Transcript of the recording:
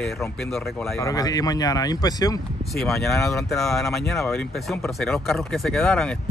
Rompiendo récord ahí. Claro que sí. ¿Y mañana hay inspección? Sí, mañana durante la mañana va a haber inspección, pero serían los carros que se quedaran.